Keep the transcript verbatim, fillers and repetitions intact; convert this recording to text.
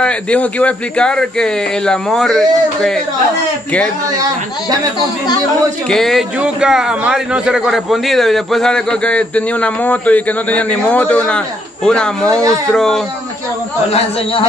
Dijo que iba a explicar que el amor, que, que, ya, ya me confundí mucho. Que yuca, amar y no ser correspondido, y después sale con que tenía una moto y que no tenía ni moto, una, una monstruo.